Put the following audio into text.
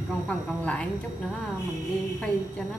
Còn phần còn lại một chút nữa mình đi phi cho nó.